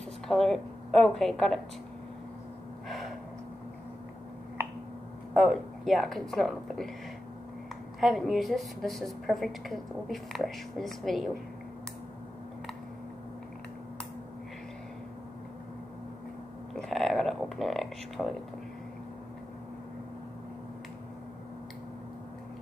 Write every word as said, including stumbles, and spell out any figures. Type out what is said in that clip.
This color. Okay, got it. Oh, yeah, because it's not open. I haven't used this, so this is perfect because it will be fresh for this video. Okay, I gotta open it. I should probably get them.